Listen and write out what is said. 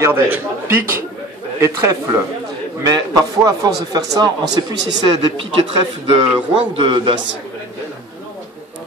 Regardez, pique et trèfle. Mais parfois, à force de faire ça, on ne sait plus si c'est des piques et trèfles de roi ou d'as.